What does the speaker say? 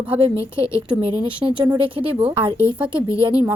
ভাবে মেখে একটু মেরিনেশনের জন্য রেখে দেব। আর এই ফাঁকে বিরিয়ানির